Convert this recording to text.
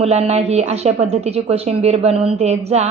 मुलांनाही अशा पद्धतीची कोशिंबीर बनवून देत जा.